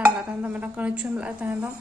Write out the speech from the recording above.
ᱮᱢ ᱞᱮᱫ ᱛᱟᱦᱮᱸ ᱫᱚ, ᱢᱤᱫᱴᱟᱝ ᱠᱟᱹᱲᱪᱩ ᱮᱢ ᱞᱮᱫ ᱛᱟᱦᱮᱸ ᱫᱚ᱾